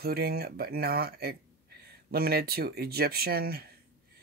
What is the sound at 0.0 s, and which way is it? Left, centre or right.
Speech, right.